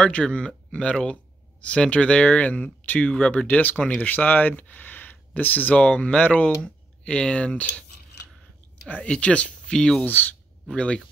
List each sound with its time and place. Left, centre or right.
0.0 s speech: centre
8.8 s speech: centre
10.0 s speech: left
10.7 s speech: centre